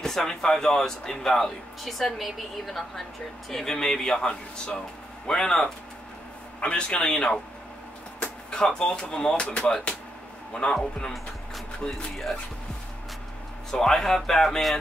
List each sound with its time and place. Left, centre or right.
0.0 s a man's voice: centre
8.5 s speech: centre
9.5 s a man's voice: left
13.7 s speech: centre